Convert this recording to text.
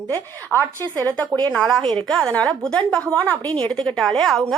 ஆட்சி செலுத்தக்கூடிய நாளாக இருக்கு. அதனால புதன் பகவான் அப்படின்னு எடுத்துக்கிட்டாலே அவங்க